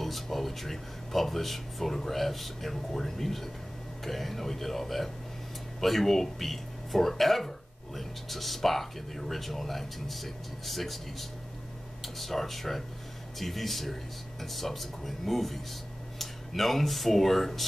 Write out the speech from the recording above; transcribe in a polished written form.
Poetry, published photographs, and recorded music. Okay, I know he did all that. But he will be forever linked to Spock in the original 1960s Star Trek TV series and subsequent movies. Known for